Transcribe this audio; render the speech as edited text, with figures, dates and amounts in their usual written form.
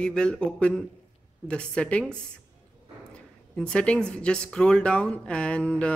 We will open the settings. In settings, just scroll down and